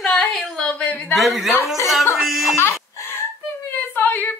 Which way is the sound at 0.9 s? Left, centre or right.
Left.